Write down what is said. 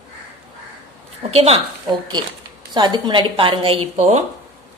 ஓகேவா? Okay. So அதுக்கு முன்னாடி பாருங்க, இப்போ.